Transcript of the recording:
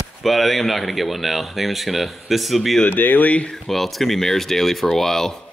But I think I'm not gonna get one now. I think I'm just gonna, this will be the daily. Well, it's gonna be Mare's daily for a while.